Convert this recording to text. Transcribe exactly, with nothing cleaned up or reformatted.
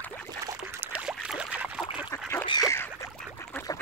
(no speech)